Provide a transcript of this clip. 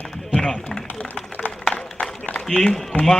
Пиратові. І кума.